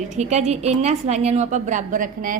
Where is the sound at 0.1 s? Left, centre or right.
Right.